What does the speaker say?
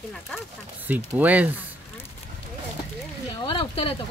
En la casa. Sí, pues. Y ahora a usted le tocó.